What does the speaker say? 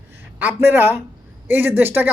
আপনারা এই যে দেশটাকে।